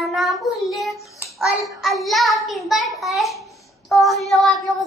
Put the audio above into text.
ना भूल लेना। और अल्लाह हाफिज़, बाय बाय। तो हम लोग आप लोगों।